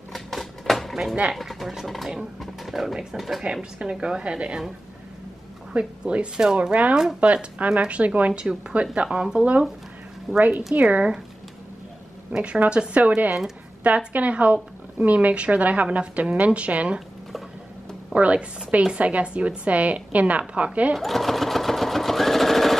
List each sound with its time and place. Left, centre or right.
0.1 s typewriter: centre
1.3 s speech: centre
3.8 s speech: centre
5.7 s speech: centre
12.3 s speech: right
18.1 s speech: right
20.9 s sewing machine: centre